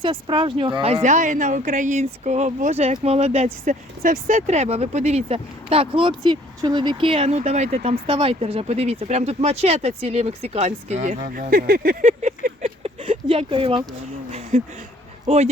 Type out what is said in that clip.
Справжнього хазяїна українського. Боже, як молодець. Це все треба, ви подивіться. Так, хлопці, чоловіки, а ну давайте там вставайте вже, подивіться. Прям тут мачете цілі мексиканські є. Да. Дякую вам. О,